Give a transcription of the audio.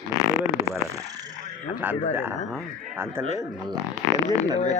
30,000 దుబారా. అంత లేదు మళ్ళా. ఎంత చెప్పినారు?